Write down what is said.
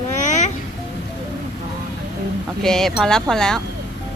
โอเค พอแล้วพอแล้ว